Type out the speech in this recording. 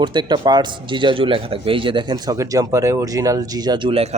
প্রত্যেকটা পার্টস জিজাজু লেখা থাকবে। এই যে দেখেন সকেট জাম্পারে অরিজিনাল জিজাজু লেখা।